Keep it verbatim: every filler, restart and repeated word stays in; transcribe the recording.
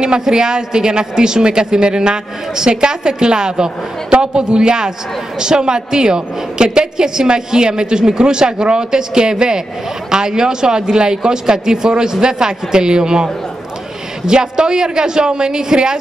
Χρειάζεται για να χτίσουμε καθημερινά σε κάθε κλάδο, τόπο δουλειάς, σωματείο και τέτοια συμμαχία με τους μικρούς αγρότες και ΕΒΕ. Αλλιώς ο αντιλαϊκός κατήφορος δεν θα έχει τελείωμο. Γι' αυτό οι εργαζόμενοι χρειάζεται.